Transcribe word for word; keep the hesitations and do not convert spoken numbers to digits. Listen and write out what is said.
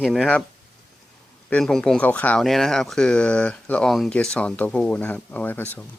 เห็นไหมครับ เป็นผงๆขาวๆเนี่ยนะครับ คือละอองเกสรตัวผู้นะครับ เอาไว้ผสม